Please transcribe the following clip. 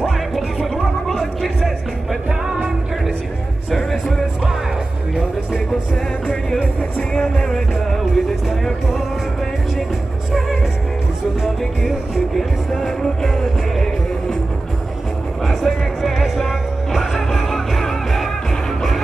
Riot police with rubber bullet kisses, but non-courtesy, service with a smile. Beyond the Staples Center, you can see America with its dire for avenging strength. Peaceful loving youth against the brutality. Plastic existence.